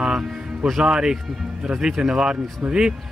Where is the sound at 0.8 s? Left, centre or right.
Right.